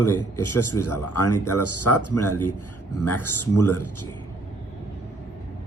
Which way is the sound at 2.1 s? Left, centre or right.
Centre.